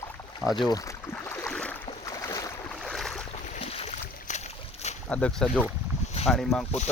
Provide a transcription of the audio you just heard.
આ જુઓ, આ દક્ષા જો પાણીમાં.